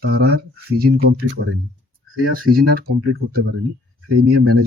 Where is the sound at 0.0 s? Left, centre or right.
Right.